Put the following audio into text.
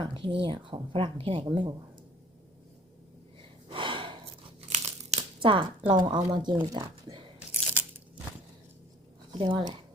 ที่นี่อะของฝรั่งที่ไหนก็ไม่รู้ จะลองเอามากินกับ เขาเรียกว่าอะไร